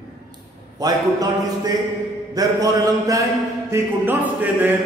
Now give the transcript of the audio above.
Why could not he stay there for a long time? He could not stay there.